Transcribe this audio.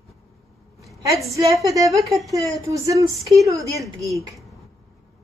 هاد الزلافه دابا كتوزن نص كيلو ديال الدقيق.